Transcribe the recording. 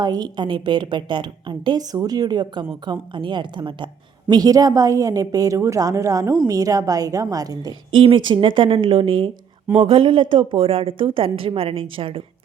అనే పేరు పెట్టారు. అంటే సూర్యుడి యొక్క ముఖం అని అర్థమట. మిహిరాబాయి అనే పేరు రాను రాను మీరాబాయిగా మారింది. ఈమె చిన్నతనంలోనే మొఘలులతో పోరాడుతూ తండ్రి మరణించాడు.